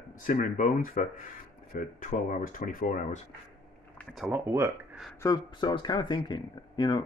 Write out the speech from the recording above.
Simmering bones for 12 hours, 24 hours. It's a lot of work. So I was kind of thinking, you know,